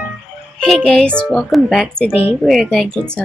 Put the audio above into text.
Hey guys, welcome back. Today we are going to talk